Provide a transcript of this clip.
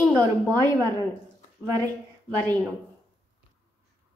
இங்கே ஒரு பாய் வரையணும்.